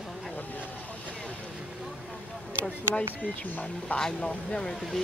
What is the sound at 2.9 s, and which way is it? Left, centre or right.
Speech, left.